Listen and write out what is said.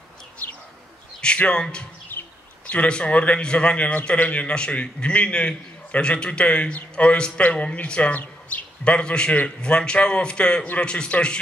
Świąt, które są organizowane na terenie naszej gminy. Także tutaj OSP Łomnica bardzo się włączało w te uroczystości.